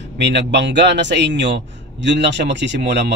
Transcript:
May nagbangga na sa inyo, dun lang siya magsisimula.